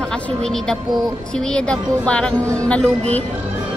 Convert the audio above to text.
Saka si Winnie the Pooh. Si Winnie the Pooh parang nalugi.